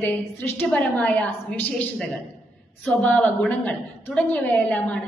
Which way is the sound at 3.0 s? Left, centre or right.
Left.